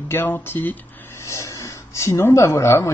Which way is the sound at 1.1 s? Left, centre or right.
Left.